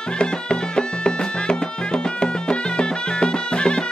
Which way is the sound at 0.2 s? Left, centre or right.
Left.